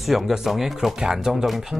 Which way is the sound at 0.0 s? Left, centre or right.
Centre.